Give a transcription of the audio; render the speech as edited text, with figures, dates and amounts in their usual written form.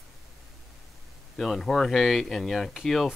Dylan Jorge and Yanquiel